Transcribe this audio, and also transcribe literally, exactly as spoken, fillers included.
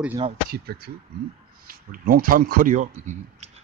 Original T-Fact, 음? Long time Korea. 음.